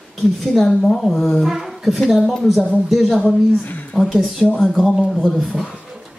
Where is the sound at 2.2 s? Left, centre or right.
Centre.